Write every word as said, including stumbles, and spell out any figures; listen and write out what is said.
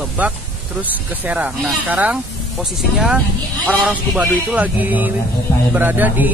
Lebak, terus ke Serang. Nah, sekarang posisinya orang-orang suku Baduy itu lagi berada di